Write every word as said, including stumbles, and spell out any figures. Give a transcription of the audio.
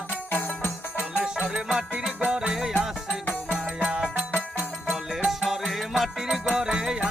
জলেশ্বরে মাটির ঘরে আছে গো মায়া, জলেশ্বরে মাটির ঘরে।